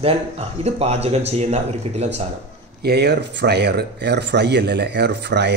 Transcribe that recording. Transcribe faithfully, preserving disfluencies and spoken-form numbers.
Then ആ ഇത് പാചകം ചെയ്യുന്ന ഒരു കിടിലൻ സാധനം, air fryer. Air fry അല്ലല്ലേ, എയർ ഫ്രയർ.